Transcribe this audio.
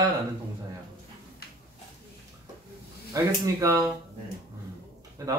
라는 동사야. 알겠습니까? 네.